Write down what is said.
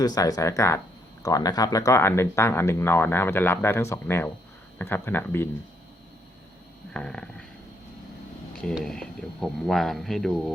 คือใส่สายอากาศก่อนนะครับ แล้วก็อันหนึงตั้งอันหนึงนอนนะมันจะรับได้ทั้งสองแนวนะครับ ขณะบิน โอเค เดี๋ยวผมวางให้ดู